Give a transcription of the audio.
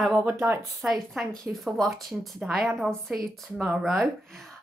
I would like to say thank you for watching today, and I'll see you tomorrow.